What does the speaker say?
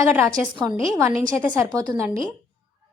Draw చేసుకోండి. 1 inch అయితే సరిపోతుందండి.